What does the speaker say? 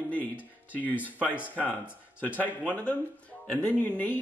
You need to use face cards. So take one of them, and then you need